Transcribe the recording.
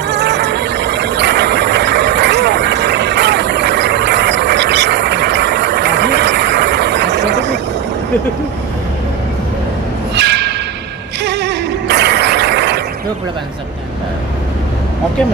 28 September. Oke.